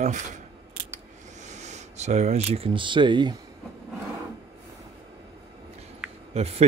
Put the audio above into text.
So as you can see, they're